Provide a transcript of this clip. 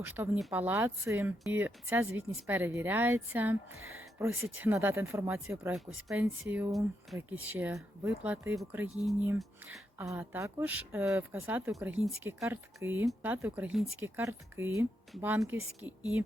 Коштовні палаци. І ця звітність перевіряється. Просять надати інформацію про якусь пенсію, про якісь ще виплати в Україні, а також вказати українські картки банківські і.